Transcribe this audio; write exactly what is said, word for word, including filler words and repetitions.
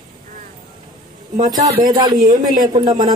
మత భేదాలు ఏమీ లేకుండా మనం.